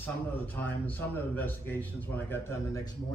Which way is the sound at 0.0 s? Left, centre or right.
Centre.